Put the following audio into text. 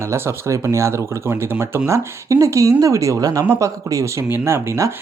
Subscribe பண்ணி ஆதரவு கொடுக்க வேண்டியது மட்டும்தான். இன்றைக்கி இந்த வீடியோவில் நம்ம பார்க்கக்கூடிய விஷயம் என்ன அப்படின்னா,